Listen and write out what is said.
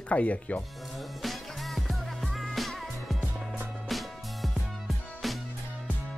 Cair aqui, ó.